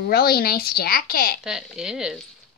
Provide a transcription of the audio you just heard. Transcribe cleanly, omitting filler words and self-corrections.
Really nice jacket. That is.